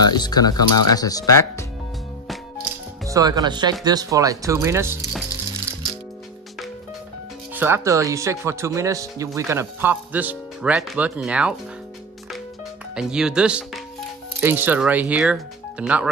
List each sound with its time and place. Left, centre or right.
0.0 s speech: centre
3.1 s speech: centre
7.5 s speech: centre
12.9 s speech: centre